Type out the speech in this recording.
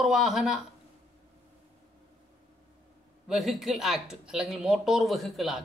വാഹന vehicle act അല്ലെങ്കിൽ motor vehicle.